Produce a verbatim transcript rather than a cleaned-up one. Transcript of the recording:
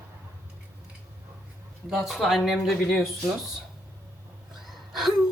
Datsu annem de biliyorsunuz.